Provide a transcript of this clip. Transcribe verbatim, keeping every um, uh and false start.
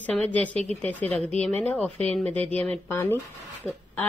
समेत जैसे कि तैसे रख दिए मैंने और फिर इनमें दे दिया मैंने पानी। तो।